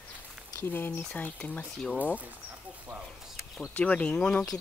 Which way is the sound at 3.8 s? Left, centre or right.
Left.